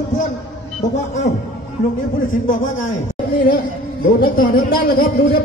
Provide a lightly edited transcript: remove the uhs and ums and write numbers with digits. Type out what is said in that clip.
เพื่อนบอกว่าเอ้าลูกนี้ผู้ตัดสินบอกว่าไงนี่นะดูนักต่อทางด้านแล้วครับดูนะ